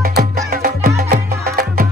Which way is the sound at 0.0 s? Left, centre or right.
Right.